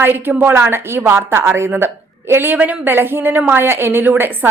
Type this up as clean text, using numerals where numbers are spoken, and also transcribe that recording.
ആയിരിക്കുമ്പോഴാണ് ഈ വാർത്ത അറിയുന്നത്. എളിയവനും ബലഹീനനുമായ എന്നിലൂടെ.